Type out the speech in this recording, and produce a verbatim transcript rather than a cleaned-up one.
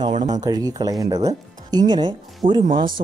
ആവണം കഴുകിക്കളയേണ്ടത്. ഇങ്ങനെ ഒരു മാസം.